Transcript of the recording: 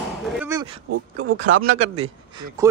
वो खराब ना कर दे, खोल।